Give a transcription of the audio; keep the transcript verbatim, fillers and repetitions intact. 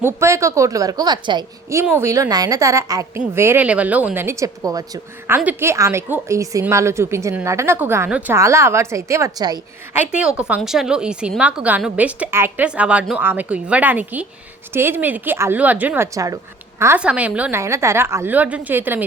ముప్పై ఒక్క కోట్ల వరకు వచ్చాయి. ఈ మూవీలో నయనతార యాక్టింగ్ వేరే లెవెల్లో ఉందని చెప్పుకోవచ్చు. అందుకే ఆమెకు ఈ సినిమాలో చూపించిన నటనకు గాను చాలా అవార్డ్స్ అయితే వచ్చాయి. అయితే ఒక ఫంక్షన్లో ఈ సినిమాకు గాను బెస్ట్ యాక్ట్రెస్ అవార్డును ఆమెకు ఇవ్వడానికి స్టేజ్ మీదకి అల్లు అర్జున్ వచ్చాడు. ఆ సమయంలో నయనతార అల్లు అర్జున్ చేతుల మీద.